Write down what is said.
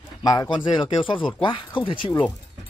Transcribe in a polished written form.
Mà con dê nó kêu xót ruột quá, không thể chịu nổi.